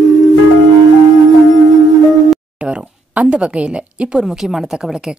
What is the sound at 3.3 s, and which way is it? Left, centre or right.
Speech, right.